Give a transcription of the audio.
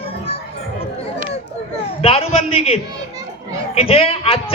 दारूबंदी गीत की जे आजच्या.